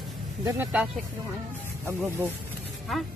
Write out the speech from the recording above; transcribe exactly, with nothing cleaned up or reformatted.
Doon natasik yung ano, agobo. Ha?